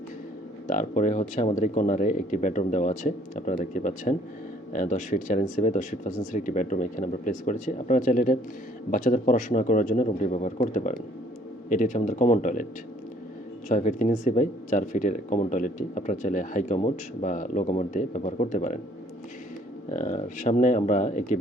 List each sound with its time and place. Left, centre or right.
0.7 s speech: left
13.7 s speech: left
19.9 s speech: left